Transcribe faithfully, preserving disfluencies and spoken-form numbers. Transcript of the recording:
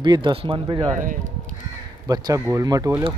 अभी ये दस मन पे जा रहा है। बच्चा गोल मटोल है।